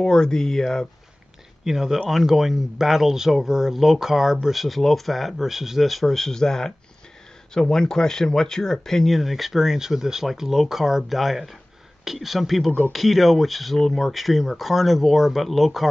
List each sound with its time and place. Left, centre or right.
0.0 s speech: centre
1.6 s speech: centre
7.7 s speech: centre